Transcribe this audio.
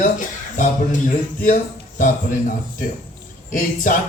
তারপরে নৃত্য, তারপরে নাট্য। এই চার।